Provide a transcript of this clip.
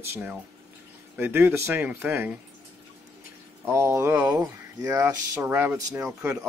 Snail. They do the same thing. Although, yes, a Rabbitsnail could